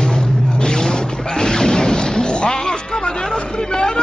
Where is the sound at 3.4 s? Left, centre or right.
Left.